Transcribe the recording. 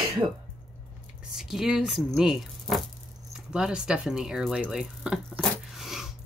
Excuse me. A lot of stuff in the air lately.